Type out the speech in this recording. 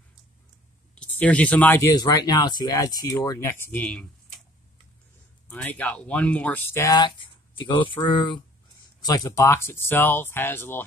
There's you some ideas right now to add to your next game. All right, got one more stack to go through. Looks like the box itself has a little